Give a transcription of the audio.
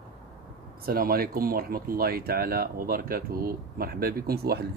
السلام عليكم ورحمة الله تعالى وبركاته. مرحبا بكم في واحد.